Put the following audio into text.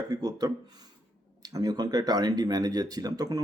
চাকরি করতাম। আমি ওখানকার একটা R&D manager ছিলাম। তখন।